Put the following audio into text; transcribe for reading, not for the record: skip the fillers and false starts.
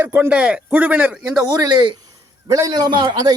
கொண்ட குழுவினர் இந்த ஊரிலே விளைநிலமாக அதை.